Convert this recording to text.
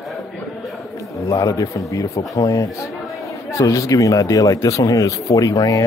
A lot of different beautiful plants. So just give you an idea, like this one here is 40 Rand.